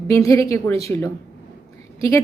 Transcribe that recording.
বেঁধে রেখে করেছিল, ঠিক আছে।